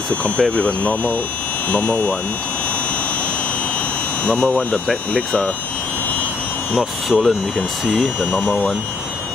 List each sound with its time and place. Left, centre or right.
0.4 s speech: left
1.7 s speech: left
4.2 s speech: left
4.6 s speech: centre
6.7 s speech: centre